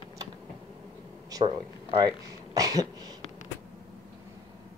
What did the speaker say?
Shortly. Alright.